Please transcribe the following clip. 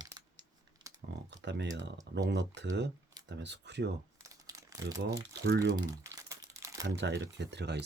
그 다음에 락 너트, 그 다음에 스크류, 그리고 볼륨 단자 이렇게 들어가.